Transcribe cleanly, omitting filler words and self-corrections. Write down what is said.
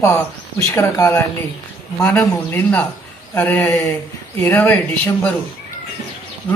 పుష్కర కాలాన్ని మనము నిన్న 20 డిసెంబరు.